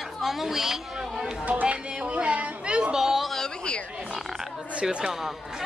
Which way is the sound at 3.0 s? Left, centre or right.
Centre.